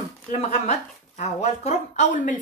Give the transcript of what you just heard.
المغمض، ها هو الكرم او الملفوف.